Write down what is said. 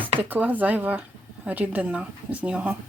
Стекла зайва рідина з нього.